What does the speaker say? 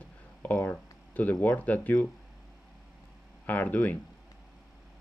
Or to the work that you are doing.